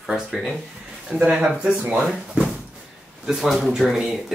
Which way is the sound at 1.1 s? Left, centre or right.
Right.